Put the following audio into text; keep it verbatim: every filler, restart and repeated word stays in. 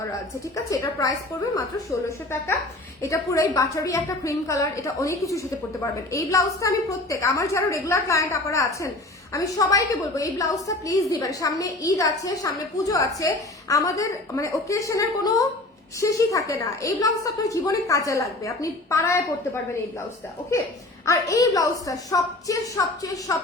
আছে, ঠিক আছে? এটার প্রাইস পড়বে মাত্র ষোলোশো টাকা। এটা পুরোই বাটারি একটা ক্রিম কালার, এটা অনেক কিছুর সাথে পড়তে পারবেন। এই ব্লাউজটা আমি প্রত্যেক আমার যারা রেগুলার ক্লায়েন্ট আপনারা আছেন, আমি সবাইকে বলবো এই ব্লাউজটা প্লিজ দিবেন। সামনে ঈদ আছে, সামনে পুজো আছে, আমাদের মানে ওকেশনের কোনো শেষই থাকে না। এই ব্লাউজটা আপনার জীবনে কাজে লাগবে, আপনি পাড়ায় পড়তে পারবেন এই ব্লাউজটা, ওকে? আর এই ব্লাউজটা সবচেয়ে সবচেয়ে সব।